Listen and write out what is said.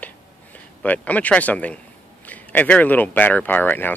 But I'm going to try something. I have very little battery power right now.